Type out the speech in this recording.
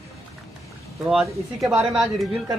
तो आज इसी के बारे में आज रिवील करने।